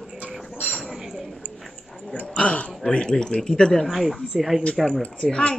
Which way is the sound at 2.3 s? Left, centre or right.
Left.